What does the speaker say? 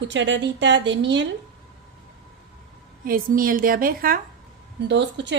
Cucharadita de miel, es miel de abeja, 2 cucharaditas.